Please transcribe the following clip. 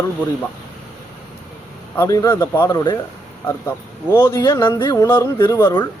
அருள் புரியுமா அப்படின்ற இந்த பாடலுடைய அர்த்தம். ஓதிய நந்தி உணரும் திருவருள்.